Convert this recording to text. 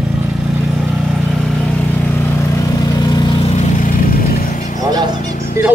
Voilà.